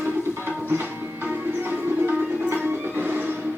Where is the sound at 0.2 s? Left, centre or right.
Right.